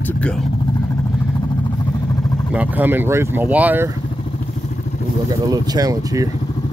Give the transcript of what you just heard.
To go. Now come and raise my wire. Ooh, I got a little challenge here.